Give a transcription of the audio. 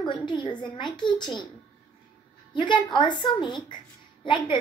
Going to use in my keychain. You can also make like this.